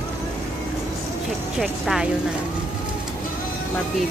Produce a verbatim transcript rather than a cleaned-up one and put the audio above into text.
Check-check tayo na mabibili.